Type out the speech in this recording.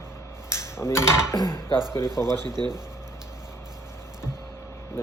আমি কাজ করি প্রবাসীতে।